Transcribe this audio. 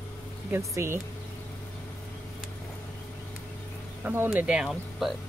You can see. I'm holding it down, but